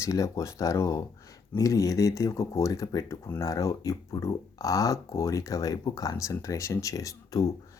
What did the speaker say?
వస్తారో, మీరు ఏదైతే ఒక కోరిక పెట్టుకున్నారో ఇప్పుడు ఆ కోరిక వైపు కాన్సన్ట్రేషన్ చేస్తూ.